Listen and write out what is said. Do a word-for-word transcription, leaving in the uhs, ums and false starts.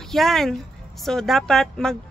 Yan. So, dapat mag